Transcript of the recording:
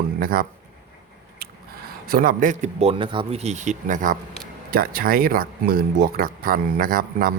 นะครับ สำหรับเลข10บนนะครับ วิธีคิดนะครับ จะใช้หลักหมื่นบวกหลักพันนะครับนำ